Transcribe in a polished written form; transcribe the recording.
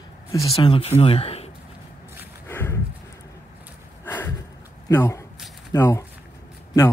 This is starting to look familiar. No, no, no.